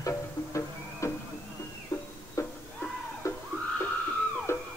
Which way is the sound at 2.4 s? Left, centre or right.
Left.